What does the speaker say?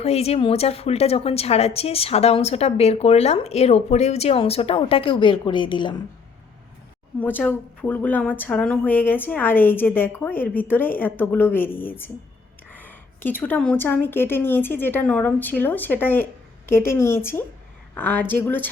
এই যে মোচার ফুলটা যখন ছাড়াচ্ছি, সাদা অংশটা বের করলাম, এর ওপরেও যে অংশটা ওটাকেও বের করে দিলাম। মোচা ফুলগুলো আমার ছাড়ানো হয়ে গেছে। আর এই যে দেখো, এর ভিতরে এতগুলো বেরিয়েছে। কিছুটা মোচা আমি কেটে নিয়েছি, যেটা নরম ছিল সেটা কেটে নিয়েছি, আর যেগুলো